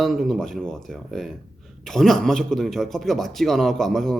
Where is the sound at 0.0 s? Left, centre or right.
Centre.